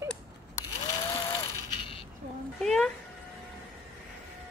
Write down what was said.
이리 와.